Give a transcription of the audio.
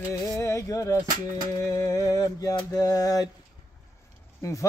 Göresim geldi.